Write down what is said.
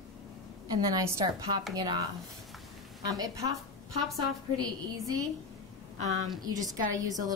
And then I start popping it off. It pops off pretty easy. You just got to use a little.